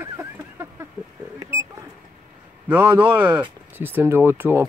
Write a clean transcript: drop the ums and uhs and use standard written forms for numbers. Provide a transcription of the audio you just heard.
Non, non. Système de retour en